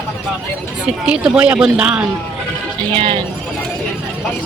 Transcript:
Si Tito Boy Abundant. Ayan.